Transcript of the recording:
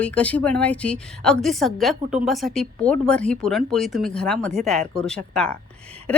कशी बनवायची, अगदी सगळ्या कुटुंबासाठी पोटभर ही पुरणपोळी तुम्ही घरामध्ये तयार करू शकता.